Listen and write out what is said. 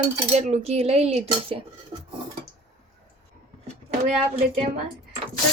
ચમચી જેટલું ઘી લઈ લીધું છે. હવે આપણે તેમાં